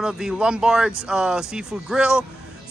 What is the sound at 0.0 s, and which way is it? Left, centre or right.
Speech, centre.